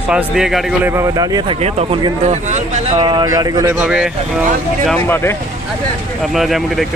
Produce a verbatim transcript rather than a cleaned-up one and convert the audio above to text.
পাশ দিয়ে গাড়িগুলো এভাবে দাঁড়িয়ে থাকে তখন কিন্তু গাড়িগুলো এভাবে জাম বাঁধে, আপনারা যেমনটি দেখতে।